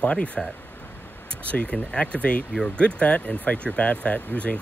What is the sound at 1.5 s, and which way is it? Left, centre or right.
Speech, left.